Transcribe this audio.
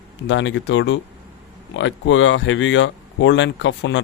దానికి తోడు ఎక్కువగా హెవీగా cold and cough ఉన్న.